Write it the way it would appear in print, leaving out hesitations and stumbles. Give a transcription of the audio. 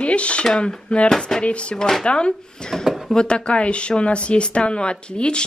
Вещь, наверное, скорее всего, отдам. Вот такая еще у нас есть Тану отличник.